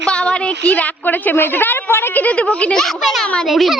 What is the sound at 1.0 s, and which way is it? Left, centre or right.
A woman's voice, left.